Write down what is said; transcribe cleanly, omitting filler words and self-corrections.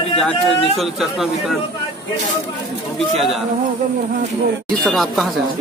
जांच में निःशुल्क चश्मा वितरण वो भी किया जा रहा है। जी सर, आप कहाँ से हैं?